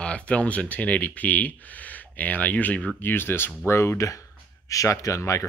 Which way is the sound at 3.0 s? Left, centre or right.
Left.